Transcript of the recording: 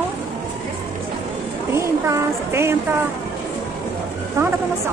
30, 70, tanta promoção.